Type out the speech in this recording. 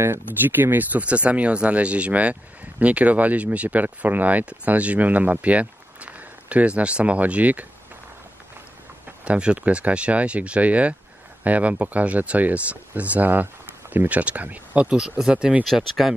W dzikiej miejscówce, sami ją znaleźliśmy. Nie kierowaliśmy się Park for Night, znaleźliśmy ją na mapie. Tu jest nasz samochodzik. Tam w środku jest Kasia i się grzeje. A ja wam pokażę, co jest za tymi krzaczkami. Otóż za tymi krzaczkami.